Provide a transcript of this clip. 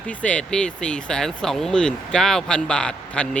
พิเศษพี่ 429,000 บาทคันนี้